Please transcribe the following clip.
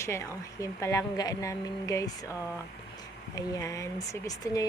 Siya, oh, yung palangga namin, guys, oh. Ayan. So, gusto niya.